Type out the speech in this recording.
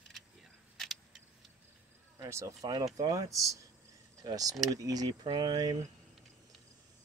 Yeah. Alright, so final thoughts. It's got a smooth, easy prime.